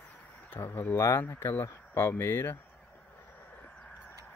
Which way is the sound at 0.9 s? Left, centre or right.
Left.